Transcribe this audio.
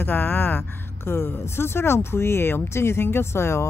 제가 그 수술한 부위에 염증이 생겼어요.